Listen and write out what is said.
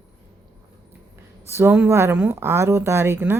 సోమవారము 6వ తారీఖున.